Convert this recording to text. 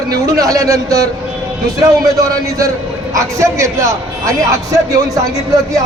निवडून आल्यानंतर दुसऱ्या उमेदवारांनी जर आक्षेप घेतला आणि आक्षेप घेऊन सांगितलं की.